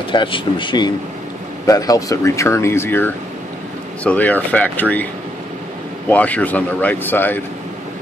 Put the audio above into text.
Attached to the machine. That helps it return easier. So they are factory washers on the right side.